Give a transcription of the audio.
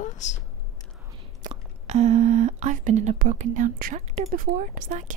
I've been in a broken down tractor before. Does that